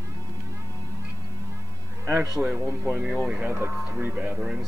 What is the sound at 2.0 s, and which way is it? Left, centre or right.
Speech, right.